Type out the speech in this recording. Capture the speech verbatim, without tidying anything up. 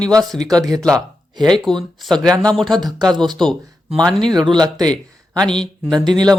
निवास विकत घेतला. हे ऐकून सगळ्यांना मोठा धक्काच बसतो. मानिनी रडू लागते आणि नंदिनीला.